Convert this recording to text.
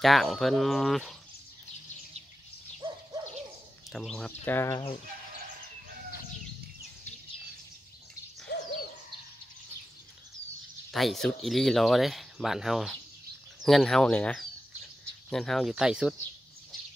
ຈ້າງເພິ່ນ ຕຳບັກຫຸ່ງຮັບຈ້າງ. ໃຕ້ສຸດອີ່ຫຼີຫຼໍເດ້ ບ້ານເຮົາ ເຮືອນເຮົານີ້ນະ ເຮືອນເຮົາຢູ່ໃຕ້ສຸດ.